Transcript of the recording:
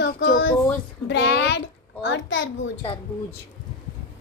Chocos, bread और तरबूज। तरबूज।